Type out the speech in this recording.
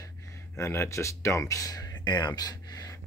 And that just dumps amps.